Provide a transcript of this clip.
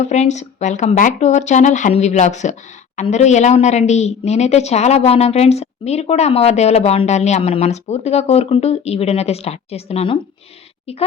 Friends, welcome back to our channel Hanvi vlogs. అందరూ ఎలా ఉన్నారండి? నేనైతే చాలా బాగున్నాను ఫ్రెండ్స్. మీరు కూడా అమ్మవారి దేవుల బాగుండాలని అమ్మని మనస్ఫూర్తిగా కోరుకుంటూ ఈ వీడియోని అయితే స్టార్ట్ చేస్తున్నాను. ఇక